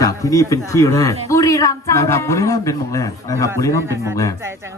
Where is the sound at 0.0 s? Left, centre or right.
Centre.